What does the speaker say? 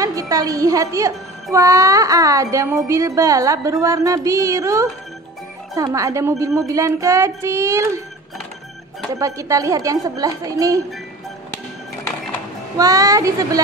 Kita lihat yuk. Wah, ada mobil balap berwarna biru. Sama ada mobil-mobilan kecil. Coba kita lihat yang sebelah sini. Wah, di sebelah